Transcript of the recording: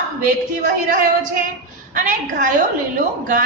વેગથી વહી રહ્યો છે અને ગાયો લીલું ઘાસ.